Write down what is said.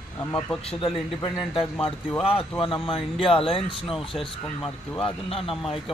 ನಮ್ಮ ಪಕ್ಷದಲ್ಲಿ ಇಂಡಿಪೆಂಡೆಂಟಾಗಿ ಮಾಡ್ತೀವ ಅಥವಾ ನಮ್ಮ ಇಂಡಿಯಾ ಅಲಯನ್ಸ್ ನಾವು ಸೇರಿಸ್ಕೊಂಡು ಮಾಡ್ತೀವ, ಅದನ್ನು ನಮ್ಮ ಹೈಕಮಾಂಡ್.